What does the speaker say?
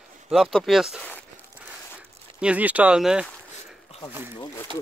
Laptop jest niezniszczalny.